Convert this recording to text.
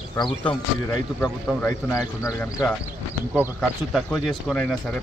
ప్రభుత్వం ఇది రైతు ప్రభుత్వం, రైతు నాయకుడు ఉన్నాడు కనుక ఇంకొక ఖర్చు తక్కువ చేసుకొని అయినా సరే.